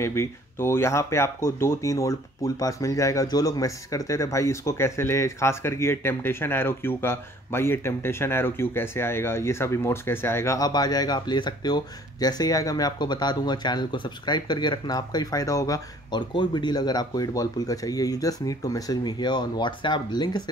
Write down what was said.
भी। तो यहाँ पे आपको 2-3 ओल्ड पूल पास मिल जाएगा। जो लोग मैसेज करते थे भाई इसको कैसे ले, खास करके ये temptation arrow Q का, भाई ये temptation arrow Q कैसे आएगा, ये सब इमोट्स कैसे आएगा, अब आ जाएगा, आप ले सकते हो। जैसे ही आएगा मैं आपको बता दूंगा। चैनल को सब्सक्राइब करके रखना, आपका ही फ़ायदा होगा। और कोई भी डील अगर आपको 8 बॉल पूल का चाहिए, you just need to message me here on WhatsApp, link.